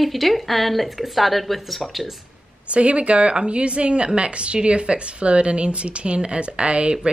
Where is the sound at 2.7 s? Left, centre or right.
Right.